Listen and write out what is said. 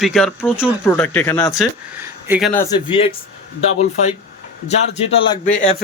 Speaker, প্রচুর product এখানে আছে। এখানে আছে VX55, যার যেটা লাগবে।